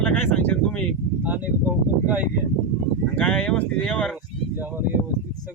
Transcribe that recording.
काय सांगशाल तुम्ही? आणि भाऊ काय घ्या. आणि काय व्यवस्थित यावर? यावर व्यवस्थित.